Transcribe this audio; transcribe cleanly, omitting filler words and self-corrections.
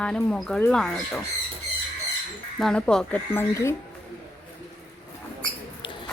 ഞാൻ മുകളിലാണ് കേട്ടോ. ഇതാണ് പോക്കറ്റ് മങ്കി.